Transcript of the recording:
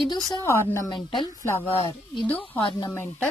ಇದು ಸಹ ornamental flower. ಇದು ಆರ್ನಮೆಂಟಲ್.